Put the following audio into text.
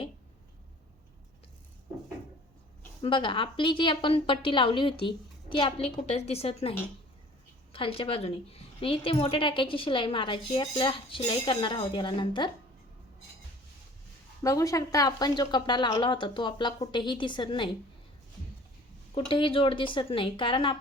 बघा, आपली जी आपण पट्टी लावली होती ती आपली कुठंच दिसत नाही खालच्या बाजूने. आणि ते मोठ्या टाक्याची शिलाई मारायची, आपल्या शिलाई करणार आहोत याला नंतर. बघू शकता, आपण जो कपडा लावला होता तो आपला कुठेही दिसत नाही, कुठेही जोड दिसत नाही, कारण.